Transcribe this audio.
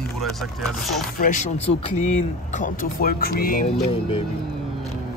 Bruder, ich sag dir ehrlich. So fresh und so clean, Konto voll cream. Baby.